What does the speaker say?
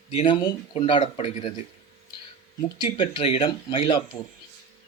தினமும் கொண்டாடப்படுகிறது. முக்தி பெற்ற இடம் மயிலாப்பூர்.